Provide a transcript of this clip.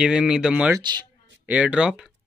Giving me the merch airdrop.